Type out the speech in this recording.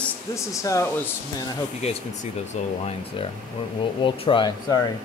This is how it was. Man, I hope you guys can see those little lines there. We'll try. Sorry.